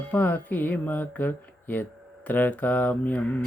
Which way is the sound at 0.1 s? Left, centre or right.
Left.